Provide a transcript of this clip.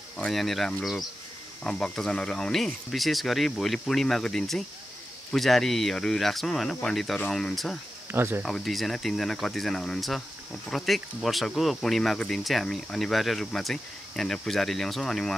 यहाँनिर हाम्रो भक्तजनहरू आउने, विशेष गरी भोलि पूर्णिमाको दिन चाहिँ पुजारीहरू राख्छौँ होइन, पण्डितहरू आउनुहुन्छ। हजुर। अब दुईजना तिनजना कतिजना हुनुहुन्छ। प्रत्येक वर्षको पूर्णिमाको दिन चाहिँ हामी अनिवार्य रूपमा चाहिँ यहाँनिर पुजारी ल्याउँछौँ अनि उहाँ।